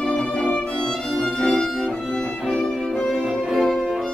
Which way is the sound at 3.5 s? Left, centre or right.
Centre.